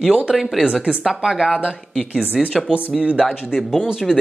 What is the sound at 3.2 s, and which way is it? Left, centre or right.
Speech, centre.